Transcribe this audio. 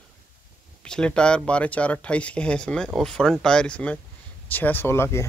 पिछले टायर 12 4 28 के हैं इसमें और फ्रंट टायर इसमें 6 16 के हैं।